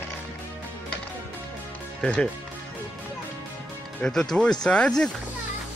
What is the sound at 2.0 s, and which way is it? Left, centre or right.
Speech, centre.